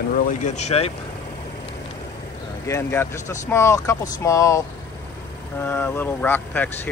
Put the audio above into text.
In really good shape. Again, got just a couple small little rock pecks